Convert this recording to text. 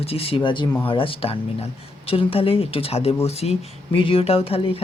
হচ্ছে শিবাজি মহারাজ টার্মিনাল। চলুন তাহলে একটু ছাদে বসি, ভিডিওটাও তাহলে।